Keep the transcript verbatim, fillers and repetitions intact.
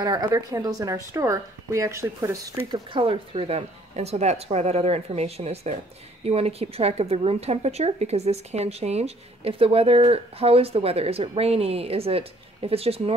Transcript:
On our other candles in our store, we actually put a streak of color through them, and so that's why that other information is there. You want to keep track of the room temperature because this can change. If the weather, how is the weather? Is it rainy? Is it, if it's just normal?